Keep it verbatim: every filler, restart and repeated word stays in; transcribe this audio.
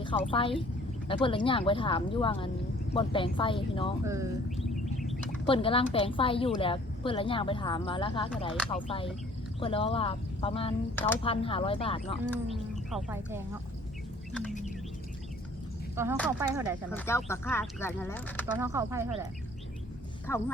เขาไฟ แล้วเพิ่นละย่างไปถามอยู่ว่างั้นบ่อนแปลงไฟพี่น้อง เออ เพิ่นกำลังแปลงไฟอยู่แล้ว เพิ่นละย่างไปถามว่าราคาเท่าไหร่เขาไฟ เพิ่นแล้วว่าประมาณเก้าพันห้าร้อยบาทเนาะ อืมเขาไฟแพงเนาะ ตอนเขาเข้าไฟเท่าไหร่ฉัน เขาเจ้ากับข้ากันนั่นแหล้ว ตอนเขาเข้าไฟเท่าไหร่ เข้า